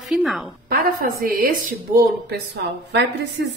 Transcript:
Final. Para fazer este bolo, pessoal, vai precisar